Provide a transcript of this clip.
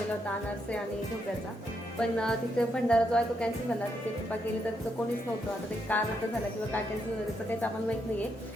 होता अनारसे आणि ढोकळ्याचा, पण तिथे भंडारा जो आहे तो कॅन्सल झाला. तिथे पप्पा गेले तर तिथं कोणीच नव्हतं. आता ते का रद्द झाला किंवा काय कॅन्सल झालं त्याचं काहीच आपण माहीत नाही आहे.